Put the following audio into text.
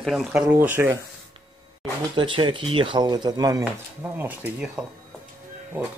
Прям хорошие. Как будто человек ехал в этот момент. Ну, может, и ехал. Вот.